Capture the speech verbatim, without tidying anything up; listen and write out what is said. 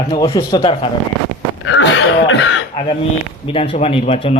আপনি অসুস্থতার কারণে তো আগামী বিধানসভা নির্বাচন।